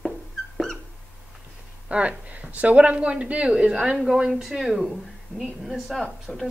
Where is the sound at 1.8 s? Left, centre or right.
Right.